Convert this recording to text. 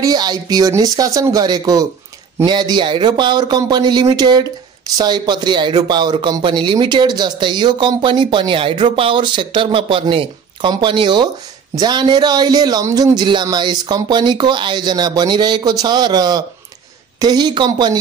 IPO निष्कासन गरेको न्यादी hydro power company limited, Sayapatri hydro power company limited जस्तै यो company पनि हाइड्रो पावर सेक्टरमा पर्ने कम्पनी हो। जहाँनेर अहिले लमजुङ जिल्लामा यस कम्पनीको आयोजना बनिरहेको छ र त्यही कम्पनी।